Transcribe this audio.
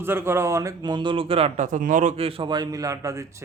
করা অনেক মন্দ লোকের আড্ডা, অর্থাৎ নরকে সবাই মিলে আড্ডা দিচ্ছে।